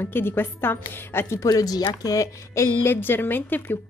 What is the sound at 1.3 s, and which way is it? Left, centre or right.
Speech, left.